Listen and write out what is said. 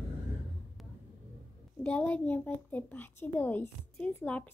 Galerinha, vai ter parte 2. Esses lápis.